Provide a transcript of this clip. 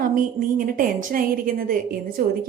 അമ്മി നീ ഇങ്ങനെ ടെൻഷനായിരിക്കുന്നത് എന്ന് ചോദിക്കും.